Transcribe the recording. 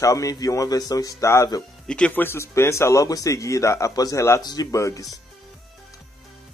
Xiaomi enviou uma versão estável e que foi suspensa logo em seguida após relatos de bugs.